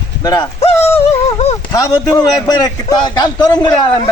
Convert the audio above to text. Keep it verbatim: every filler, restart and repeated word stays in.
বেড়া খাবো তুমি একবার গান গরম করে আলাম।